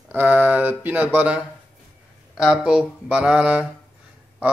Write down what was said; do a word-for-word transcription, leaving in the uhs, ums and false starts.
Uh, peanut butter, apple, banana.